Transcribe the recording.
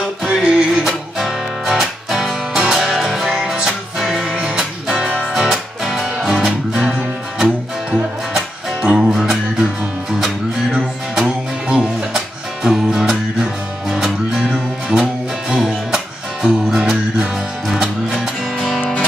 Pale.